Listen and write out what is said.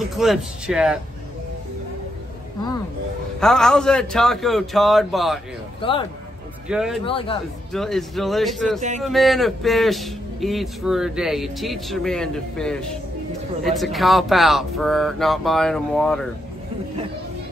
Clips, chat. How's that taco Todd bought you? Good. It's good. It's really good. It's delicious. A man to fish eats for a day. You teach a man to fish, it's a cop out for not buying him water.